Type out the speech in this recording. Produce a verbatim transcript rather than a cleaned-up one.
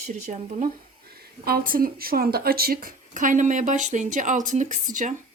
Pişireceğim bunu. Altın şu anda açık. Kaynamaya başlayınca altını kısacağım.